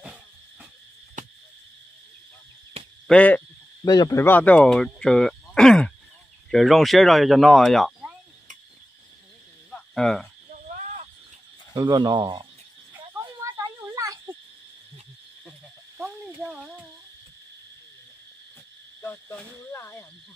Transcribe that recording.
Bây giờ phải vào đâu chờ rong xe rồi cho nó vậy. Đúng rồi nó.